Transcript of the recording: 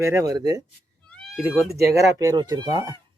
பேரே வருது. இதுக்கு வந்து ஜெகரா பேர் வச்சுருக்கோம்.